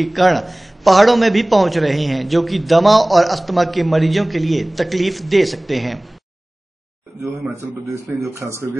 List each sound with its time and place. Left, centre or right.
0.0 s a man's voice: centre
7.2 s a man's voice: right